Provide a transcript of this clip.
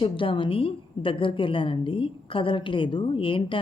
చెప్దామని దగ్గరికి వెళ్ళానండి, కదలట్లేదు. ఏంటా?